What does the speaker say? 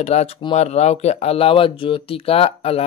राजकुमार राव के अलावा ज्योतिका।